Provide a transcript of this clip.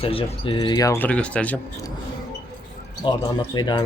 Göstereceğim. Yavruları göstereceğim. Orada anlatmaya devam.